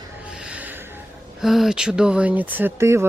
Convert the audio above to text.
Чудова ініціатива.